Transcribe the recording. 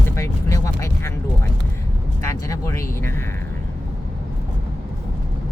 จะไปเรียกว่าไปทางด่วน กาญจนบุรีนะคะ